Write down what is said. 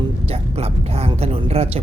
จะกลับทางถนนราช